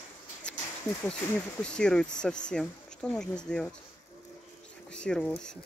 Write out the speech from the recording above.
Не фокусируется совсем. Что нужно сделать? Сфокусировался.